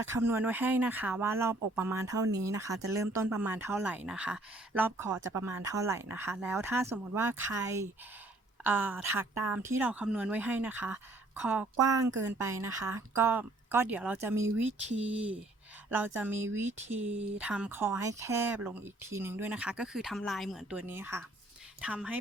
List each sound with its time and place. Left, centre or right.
0.0 s a woman's voice: centre
14.7 s a woman's voice: centre
15.0 s speech: centre